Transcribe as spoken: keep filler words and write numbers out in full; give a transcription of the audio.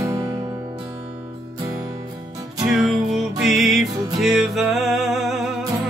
You will be forgiven.